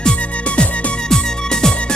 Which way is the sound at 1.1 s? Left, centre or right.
Centre.